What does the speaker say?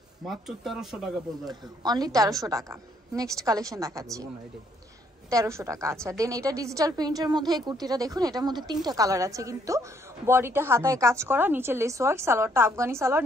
মাত্র 1300 টাকা পড়বে আপু। অনলি 1300 টাকা। নেক্সট কালেকশন দেখাচ্ছি, 1300 টাকা। আচ্ছা, দেন এটা ডিজিটাল প্রিন্টের মধ্যে এই কুর্তিটা দেখুন, এটার মধ্যে তিনটা কালার আছে কিন্তু। বডিতে হাতায় কাজ করা, নিচে লেস ওয়ার্ক, সালোয়ারটা আফগানি সালোয়ার।